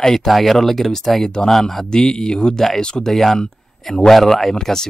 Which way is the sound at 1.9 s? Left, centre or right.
Left.